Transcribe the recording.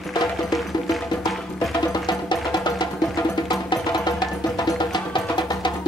(no speech)